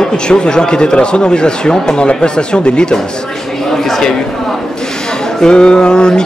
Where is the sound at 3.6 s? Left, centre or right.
Centre.